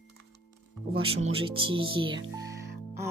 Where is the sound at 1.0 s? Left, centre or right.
Right.